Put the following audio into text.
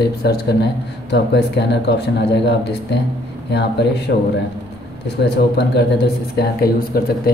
Search करना है तो आपका स्कैनर का ऑप्शन आ जाएगा। आप देखते हैं यहाँ पर ये शो हो रहा है। तो इसको ऐसे ओपन करते हैं तो इस स्कैनर का यूज़ कर सकते हैं।